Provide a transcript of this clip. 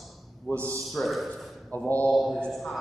was stripped of all his power.